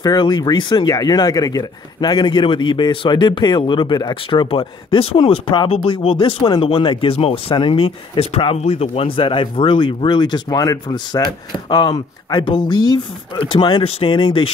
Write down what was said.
Fairly recent, yeah, you're not gonna get it. You're not gonna get it with eBay. So I did pay a little bit extra, but this one was probably, well, this one and the one that Gizmo was sending me is probably the ones that I've really, really just wanted from the set. I believe, to my understanding, they